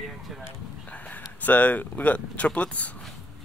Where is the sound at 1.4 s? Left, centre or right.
Left.